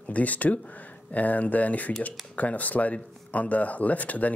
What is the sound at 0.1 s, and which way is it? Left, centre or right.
Speech, left.